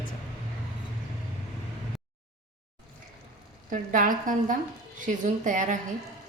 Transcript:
तर डाळ कांदा शिजून तयार आहे.